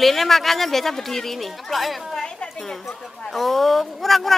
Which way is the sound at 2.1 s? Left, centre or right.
Centre.